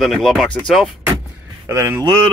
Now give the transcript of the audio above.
Then the glove box itself, and then a little